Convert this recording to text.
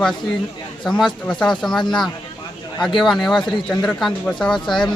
વાસી સમસ્ત વસાવા સમાજના આગેવાન એવા શ્રી ચંદ્રકાંત વસાવા સાહેબ.